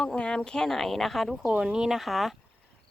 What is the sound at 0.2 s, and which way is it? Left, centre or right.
Speech, left.